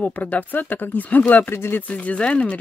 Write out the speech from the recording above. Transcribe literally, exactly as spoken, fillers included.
Продавца, так как не смогла определиться с дизайном.